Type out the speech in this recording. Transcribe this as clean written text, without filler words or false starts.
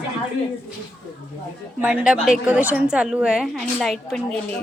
मंडप डेकोरेशन चालू आहे आणि लाईट पण गेली.